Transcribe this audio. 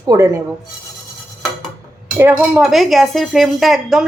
করে নেব। এরকমভাবে গ্যাসের ফ্লেমটা একদম।